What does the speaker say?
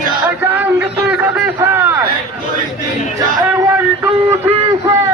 এই জাহাঙ্গীর তুই গদি ছাড়। 1, 2, 3, 4।